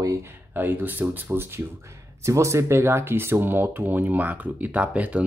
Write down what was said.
Aí do seu dispositivo. Se você pegar aqui seu Moto One Macro e tá apertando